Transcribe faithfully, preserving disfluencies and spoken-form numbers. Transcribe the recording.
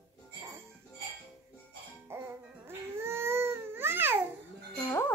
Oh.